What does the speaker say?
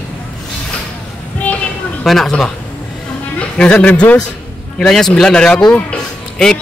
Enak sumpah. Indonesian Dream Juice nilainya 9 dari aku.